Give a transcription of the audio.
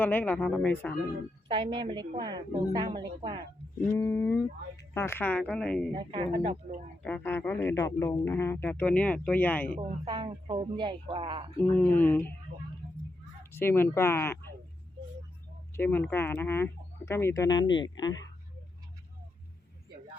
ตัวเล็กเหรอคะทำไม30,000 ไซส์แม่มันเล็กกว่าโครงสร้างมันเล็กกว่า อืมราคาก็เลย ราคาก็ drop ลง ราคาก็เลย drop ลงนะคะ แต่ตัวเนี้ยตัวใหญ่ โครงสร้างโครงใหญ่กว่า 40,000กว่า40,000กว่านะคะแล้วก็มีตัวนั้นอีกอ่ะ